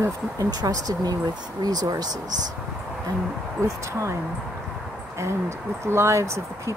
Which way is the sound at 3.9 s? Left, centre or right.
Right.